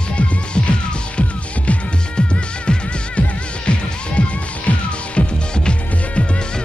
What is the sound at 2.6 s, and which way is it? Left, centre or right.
Music, left.